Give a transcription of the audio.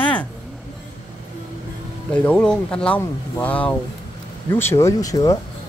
Đầy đủ luôn, thanh long. Wow. Vú sữa, vú sữa.